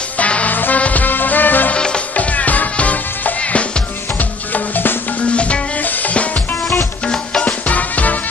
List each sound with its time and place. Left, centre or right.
0.2 s music: left
1.7 s music: centre
2.1 s music: left
5.2 s music: left
7.4 s music: left